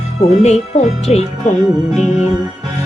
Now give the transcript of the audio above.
உன்னை பற்றி கொண்டேன்.